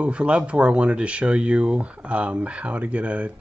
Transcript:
For Lab 4, I wanted to show you how to get a